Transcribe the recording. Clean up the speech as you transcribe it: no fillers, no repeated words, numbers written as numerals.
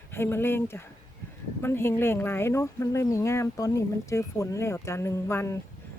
ให้แมลงจ้ะ มันแห้งแล้งหลายเนาะมันเลยไม่งามตอนนี้มันเจอฝนแล้วจ้ะ1 วัน